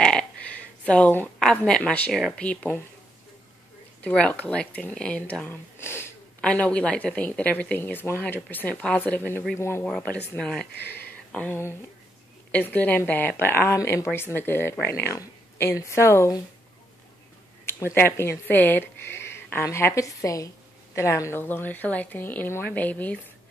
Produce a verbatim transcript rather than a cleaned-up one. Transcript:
That. So I've met my share of people throughout collecting, and um, I know we like to think that everything is one hundred percent positive in the reborn world, but it's not. Um, it's good and bad, but I'm embracing the good right now. And so, with that being said, I'm happy to say that I'm no longer collecting any more babies.